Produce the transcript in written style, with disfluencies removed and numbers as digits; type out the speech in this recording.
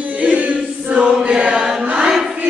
Ich so gern ein.